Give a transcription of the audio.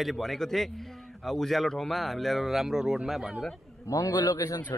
मैले भनेको थिएँ उज्यालो ठाउँमा हामीलाई राम्रो रोडमा भनेर। महँगो लोकेसन।